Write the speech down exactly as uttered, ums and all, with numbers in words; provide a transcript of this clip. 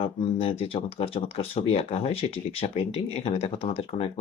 যে চমৎকার চমৎকার ছবি আঁকা হয় সেটি রিক্সা পেন্টিং। এখানে দেখো তোমাদের কোনো এক।